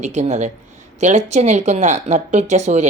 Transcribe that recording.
ഉദിക്കുന്നത്. തിളച്ചു നിൽക്കുന്ന നട്ടുച്ച സൂര്യൻ.